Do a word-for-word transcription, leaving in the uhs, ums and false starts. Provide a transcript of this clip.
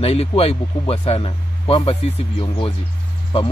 Na ilikuwa aibu kubwa sana kwamba sisi viongozi.